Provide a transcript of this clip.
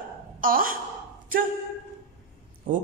A, T.